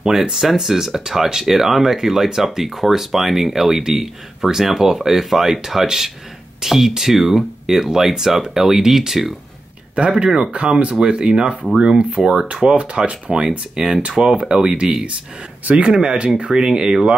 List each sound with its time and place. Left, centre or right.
0.0 s speech: centre
9.9 s speech: centre
15.9 s speech: centre